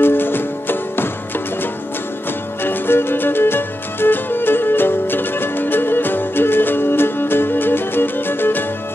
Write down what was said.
(no speech)